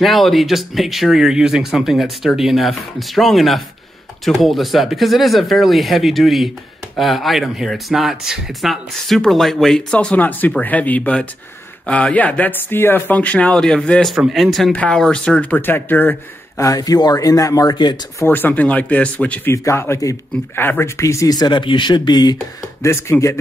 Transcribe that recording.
Just make sure you're using something that's sturdy enough and strong enough to hold this up, because it is a fairly heavy duty item here. It's not super lightweight. It's also not super heavy, but yeah, that's the functionality of this from ntonpower Surge Protector. If you are in that market for something like this, which if you've got like a average PC setup, you should be, this can get